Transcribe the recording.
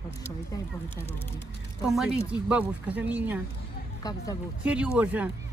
Большое, дай Бог здоровья. Помолитесь, бабушка, за меня. Как зовут? Сережа.